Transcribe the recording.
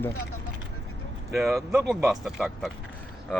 Да. На блокбастер, так.